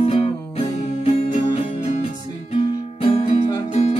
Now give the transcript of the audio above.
Far away, and I can see.